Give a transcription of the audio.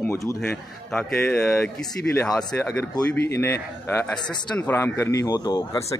मौजूद हैं ताकि किसी भी लिहाज से अगर कोई भी इन्हें असिस्टेंट फराहम करनी हो तो कर सके।